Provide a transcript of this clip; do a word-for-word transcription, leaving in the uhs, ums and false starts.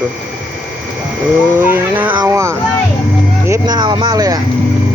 เอ้ยน่าเอาอ่ะ เอฟน่าเอามากเลยอ่ะ